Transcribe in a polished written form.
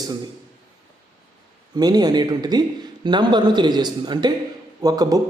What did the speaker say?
Many అనేటువంటిది నంబర్ను తెలియజేస్తుంది. అంటే ఒక బుక్.